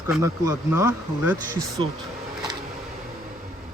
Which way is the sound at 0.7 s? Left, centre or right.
Left.